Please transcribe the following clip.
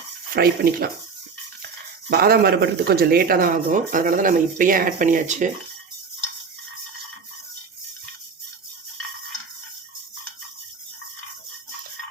Fry பண்ணிக்கலாம். பாதாம் வறுபடுறதுக்கு கொஞ்சம் லேட்டாக தான் ஆகும். அதனால தான் நம்ம இப்போயே ஆட் பண்ணியாச்சு.